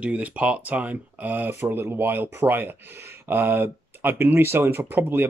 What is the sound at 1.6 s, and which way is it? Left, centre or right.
Speech, right.